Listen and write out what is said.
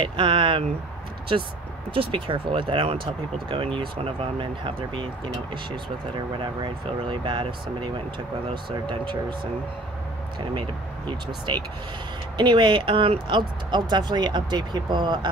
Just be careful with it. I won't tell people to go and use one of them and have there be, you know, issues with it or whatever. I'd feel really bad if somebody went and took one of those to their dentures and kind of made a huge mistake. Anyway, I'll definitely update people.